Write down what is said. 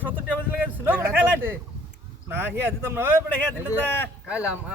70 টাকা বাজি লাগাইছিল, বেটা খাইলেন না, হিয়া দিতাম না, ওই বেটা হিয়া দিতাম না। খাইলাম।